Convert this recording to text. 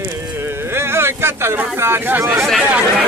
Cantate, portacci!